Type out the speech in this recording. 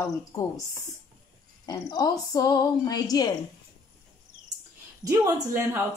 How it goes. And also, my dear, do you want to learn how